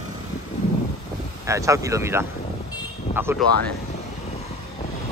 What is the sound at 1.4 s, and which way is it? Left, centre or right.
Speech, centre.